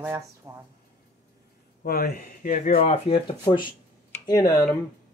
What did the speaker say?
Last one. Well, you have your off. You have to push in on them.